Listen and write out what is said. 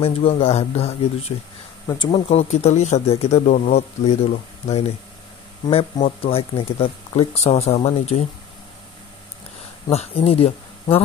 Juga nggak ada gitu cuy. Nah cuman kalau kita lihat ya, kita download gitu loh. Nah ini map mod like nih, kita klik sama-sama nih cuy. Nah ini dia.